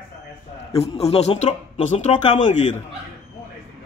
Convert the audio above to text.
Nós vamos trocar a mangueira.